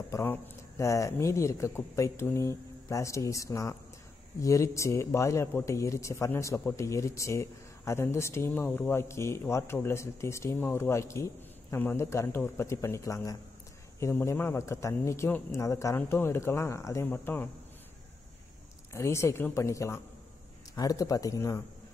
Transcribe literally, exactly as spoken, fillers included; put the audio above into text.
அப்புறம் இந்த மீதி இருக்க குப்பை, துணி, பிளாஸ்டிக்ஸ்லாம் எரித்து, பாய்லர் போட்டு எரித்து, ஃபர்னஸில் போட்டு எரித்து அதை வந்து ஸ்டீமாக உருவாக்கி, வாட்டர் உள்ள செலுத்தி ஸ்டீமாக உருவாக்கி நம்ம வந்து கரண்ட்டை உற்பத்தி பண்ணிக்கலாங்க. இது மூலிமா நமக்கு தண்ணிக்கும் அதை கரண்ட்டும் எடுக்கலாம், அதே மட்டும் ரீசைக்கிளும் பண்ணிக்கலாம். அடுத்து பார்த்திங்கன்னா.